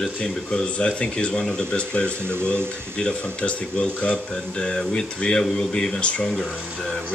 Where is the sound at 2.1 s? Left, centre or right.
Right.